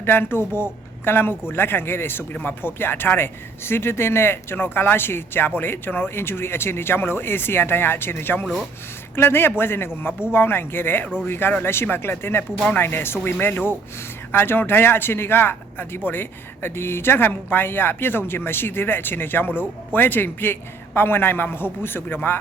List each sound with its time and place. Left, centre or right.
0.0 s speech: left